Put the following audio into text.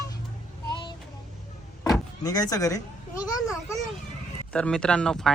निघायचं घरी. निघा ना, चला. तर मित्रांनो.